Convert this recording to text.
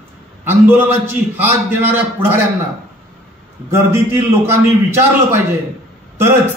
आंदोलनाची हाक देणाऱ्या पुढाऱ्यांना गर्दीतील लोकांनी विचारलं पाहिजे तरच.